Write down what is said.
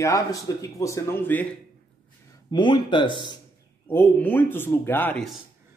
Abre isso daqui que você não vê. Muitas ou muitos lugares.